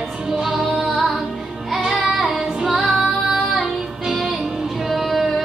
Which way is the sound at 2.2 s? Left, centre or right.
Centre.